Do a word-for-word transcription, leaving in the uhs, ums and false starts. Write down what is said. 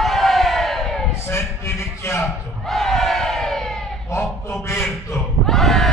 Sette Vecchiato. Otto Berto.